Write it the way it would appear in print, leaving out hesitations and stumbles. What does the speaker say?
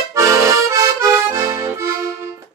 (no speech)